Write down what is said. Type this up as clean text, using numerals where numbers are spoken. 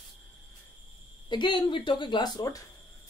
Again we took a glass rod.